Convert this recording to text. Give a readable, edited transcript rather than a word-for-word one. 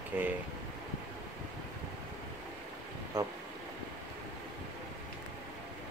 เค ครับ